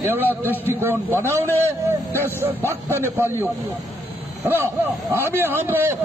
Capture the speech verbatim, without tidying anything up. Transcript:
एउटा दृष्टिकोण बनाउने देशभक्त नेपाली हो र हामी हाम्रो।